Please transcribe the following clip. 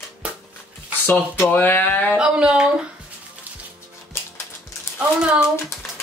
Co to je? Oh no. Oh no.